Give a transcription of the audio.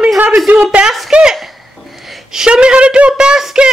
Me how to do a basket? Show me how to do a basket.